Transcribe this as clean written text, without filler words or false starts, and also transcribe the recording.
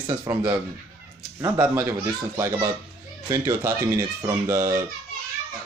Distance from the, not that much of a distance, like about 20 or 30 minutes from the.